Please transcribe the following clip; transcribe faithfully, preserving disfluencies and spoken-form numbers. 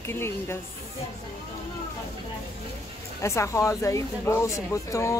Que lindas. Essa rosa aí com bolso, botões.